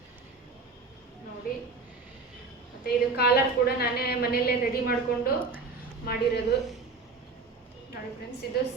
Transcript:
ನೋಡಿ. ಮತ್ತು ಇದು ಕಾಲರ್ ಕೂಡ ನಾನೇ ಮನೆಯಲ್ಲೇ ರೆಡಿ ಮಾಡಿಕೊಂಡು ಮಾಡಿರೋದು. ನೋಡಿ ಫ್ರೆಂಡ್ಸ್, ಇದು.